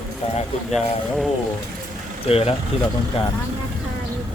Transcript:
ตาคุณยายโอ้ เจอแล้วที่เราต้องการ ตามราคา